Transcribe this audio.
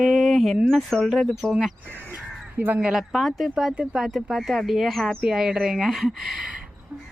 என்ன சொல்கிறது போங்க. இவங்களை பார்த்து பார்த்து பார்த்து பார்த்து அப்படியே ஹாப்பி ஆகிடுறேங்க.